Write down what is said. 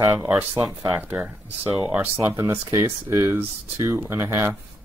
Have our slump factor. So our slump in this case is 2.5.